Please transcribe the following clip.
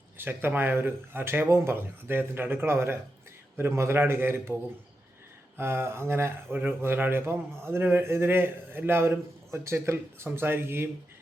ശക്തമായ ഒരു ആക്ഷേപവും പറഞ്ഞു. അദ്ദേഹത്തിന്റെ അടുക്കള വരെ ഒരു മുതലാളി കയറിപ്പോകും, അങ്ങനെ ഒരു മുതലാളി. അപ്പം അതിന് എതിരെ എല്ലാവരും ഒച്ചത്തിൽ സംസാരിക്കുകയും.